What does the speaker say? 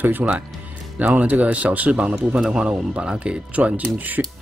推出来。然后呢，这个小翅膀的部分的话呢，我们把它给转进去。